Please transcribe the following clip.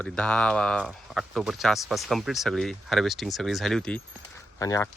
10 ऑक्टोबरच्या आसपास कंप्लीट सगळी हार्वेस्टिंग सगळी झाली होती आणि.